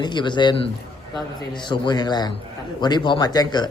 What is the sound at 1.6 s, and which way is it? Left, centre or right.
A man's voice, centre.